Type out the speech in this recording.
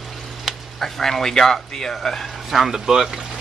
I finally got the, found the book.